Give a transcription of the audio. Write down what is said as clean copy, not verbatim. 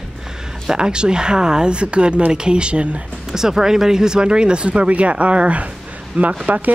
that actually has good medication. So for anybody who's wondering, this is where we get our muck bucket.